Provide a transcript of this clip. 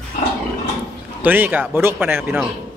ตัวนี้ก็บ่ดกปานใดครับพี่น้อง